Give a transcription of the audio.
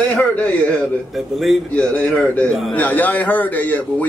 They ain't heard that yet, have they? They believe it? Yeah, they ain't heard that. Nah, y'all ain't heard that yet, but when